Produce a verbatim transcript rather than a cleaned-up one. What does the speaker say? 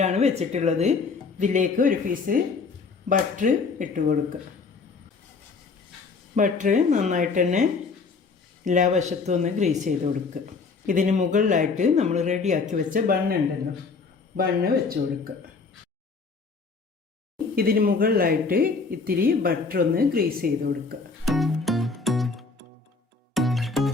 ആണ് വെച്ചിട്ടുള്ളത്. ഇതിലേക്ക് ഒരു പീസ് ബട്ടർ ഇട്ട് കൊടുക്കുക. ബട്ടർ നന്നായിട്ട് തന്നെ എല്ലാ വശത്തും ഒന്ന് ഗ്രീസ് ചെയ്ത് കൊടുക്കുക. ഇതിന് മുകളിലായിട്ട് നമ്മൾ റെഡിയാക്കി വെച്ച ബണ്ണുണ്ടല്ലോ, ബണ്ണ് വെച്ച് കൊടുക്കുക. ഇതിന് മുകളിലായിട്ട് ഇത്തിരി ബട്ടർ ഒന്ന് ഗ്രീസ് ചെയ്ത് കൊടുക്കുക.